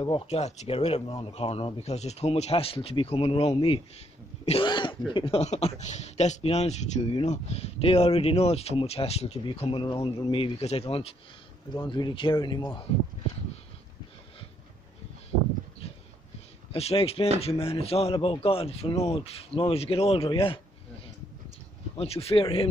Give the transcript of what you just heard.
I worked at to get rid of him around the corner because there's too much hassle to be coming around me. You know? That's being honest with you, you know. They already know it's too much hassle to be coming around me because I don't really care anymore. That's what I explained to you, man. It's all about God. For no, as you get older, yeah? Once you fear him,